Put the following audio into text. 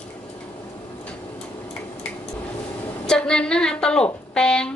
จากนั้นนะคะตลบแป้ง